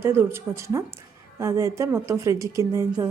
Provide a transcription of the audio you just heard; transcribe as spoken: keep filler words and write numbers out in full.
అయితే తుడుచుకొచ్చిన. అదైతే మొత్తం ఫ్రిడ్జ్ కింద.